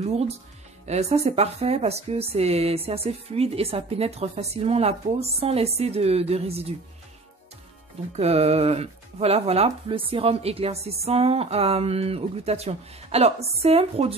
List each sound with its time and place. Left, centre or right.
0.0 s speech: right
8.2 s speech: right